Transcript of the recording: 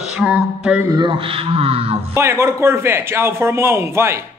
Acertou, roxinho. Vai, agora o Corvette. Ah, o Fórmula 1, vai.